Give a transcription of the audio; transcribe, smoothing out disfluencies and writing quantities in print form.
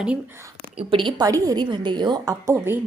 இப்படி படியேறி வந்தையோ அப்போவே.